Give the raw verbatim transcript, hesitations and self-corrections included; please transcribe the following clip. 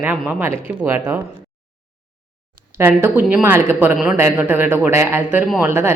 അമ്മ മലയ്ക്ക് പോവാട്ടോ. രണ്ട് കുഞ്ഞു മാളികപ്പുറങ്ങളും ഉണ്ടായിരുന്നു കേട്ടോ ഇവരുടെ കൂടെ. അതിലത്തെ ഒരു മോളുടെ.